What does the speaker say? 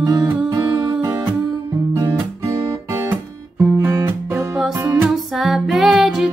Eu posso não saber de